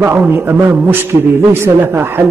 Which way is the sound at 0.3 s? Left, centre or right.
Right.